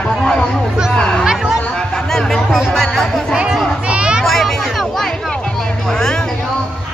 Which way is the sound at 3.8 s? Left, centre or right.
Right.